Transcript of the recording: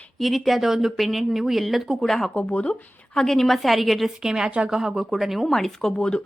ಈ ರೀತಿಯಾದ ಒಂದು ಪೆಂಡೆಂಟ್ ನೀವು ಎಲ್ಲದಕ್ಕೂ ಕೂಡ ಹಾಕೋಬಹುದು. ಹಾಗೆ ನಿಮ್ಮ ಸ್ಯಾರಿಗೆ, ಡ್ರೆಸ್ಗೆ ಮ್ಯಾಚ್ ಆಗೋ ಹಾಗೂ ಕೂಡ ನೀವು ಮಾಡಿಸ್ಕೋಬಹುದು.